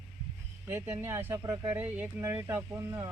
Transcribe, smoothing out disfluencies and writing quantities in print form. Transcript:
हे त्यांनी अशा प्रकारे एक नळी टाकून.